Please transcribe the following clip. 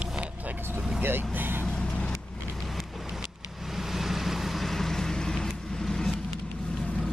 All right, take us to the gate.